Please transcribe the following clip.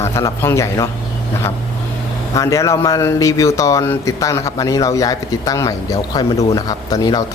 สำหรับห้องใหญ่เนาะนะครับ เดี๋ยวเรามารีวิวตอนติดตั้งนะครับ อันนี้เราย้ายไปติดตั้งใหม่เดี๋ยวค่อยมาดูนะครับ ตอนนี้เรา